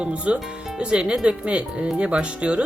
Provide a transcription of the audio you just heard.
Üzerine dökmeye başlıyoruz.